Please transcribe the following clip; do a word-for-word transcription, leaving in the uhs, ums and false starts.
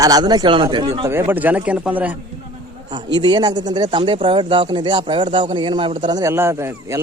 ಅಲ್ಲ, ಅದನ್ನ ಕೇಳೋಣ ಅಂತ ಇರ್ತವೆ. ಬಟ್ ಜನಕ್ಕೆ ಏನಪ್ಪಾ ಅಂದ್ರೆ, ಹಾ, ಇದು ಏನಾಗ್ತೈತೆ ಅಂದ್ರೆ, ತಮ್ಮದೇ ಪ್ರೈವೇಟ್ ದವಾಖಾನೆ ಇದೆ. ಆ ಪ್ರೈವೇಟ್ ದವಾಖಾನೆ ಏನ್ ಮಾಡ್ಬಿಡ್ತಾರೆ ಅಂದ್ರೆ ಎಲ್ಲ ಎಲ್ಲ.